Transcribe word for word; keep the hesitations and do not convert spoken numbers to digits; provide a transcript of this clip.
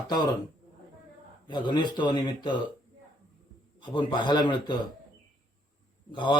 वातावरण या गणेशोत्सवानिमित्त आपण पाहायला मिळतं. गावात.